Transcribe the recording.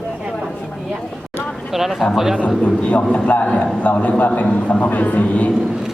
บริสุทธิ์อยู่ที่ออกจากร่างเนี่ยเราเรียกว่าเป็นสัมภเวสี